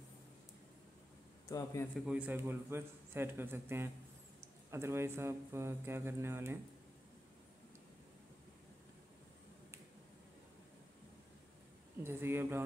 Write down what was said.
तो आप यहाँ से कोई सा वॉलपेपर सेट कर सकते हैं। अदरवाइज़ आप क्या करने वाले हैं, जैसे कि आप।